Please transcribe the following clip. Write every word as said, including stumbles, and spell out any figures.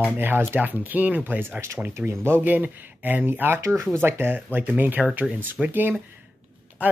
Um, it has Dafne Keen, who plays X twenty-three in Logan, and the actor who is like the like the main character in Squid Game. I